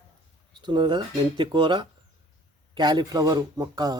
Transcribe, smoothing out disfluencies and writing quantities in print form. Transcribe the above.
చూస్తున్నారు కదా, మెంతి కూర, క్యాలీఫ్లవర్ మొక్క.